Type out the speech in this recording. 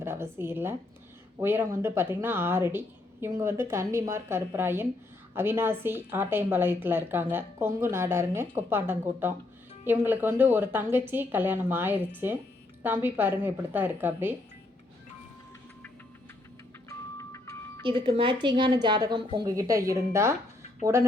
அவசியம் இல்லை. உயரம் வந்து பார்த்திங்கன்னா 6 அடி. இவங்க வந்து கன்னிமார் கருப்பராயன், அவினாசி ஆட்டையம்பாளையத்தில் இருக்காங்க. கொங்கு நாடாருங்க, குப்பாண்டங்கூட்டம். இவங்களுக்கு வந்து ஒரு தங்கச்சி கல்யாணம் ஆயிடுச்சு. தம்பி பாருங்கள் இப்படி தான் இருக்கா. அப்படி இதுக்கு மேட்சிங்கான ஜாதகம் உங்ககிட்ட இருந்தால் உடனே.